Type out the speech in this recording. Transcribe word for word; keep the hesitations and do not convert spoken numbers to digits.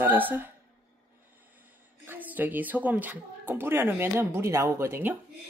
썰어서 저기 소금 잠깐 뿌려 놓으면은 물이 나오거든요.